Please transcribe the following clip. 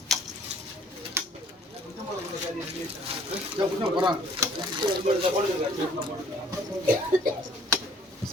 போகிறாங்க.